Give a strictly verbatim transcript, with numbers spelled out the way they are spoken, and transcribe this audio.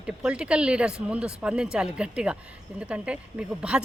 Political leaders ముందు స్పందించాలి గట్టిగా. ఎందుకంటే మీకు బాధ్యత.